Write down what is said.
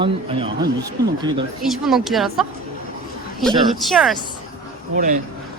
아니야, 한 20분 넘게 기다렸어. 20분 넘게 기다렸어? Cheers. 올해.